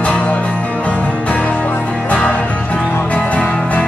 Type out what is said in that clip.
(no speech)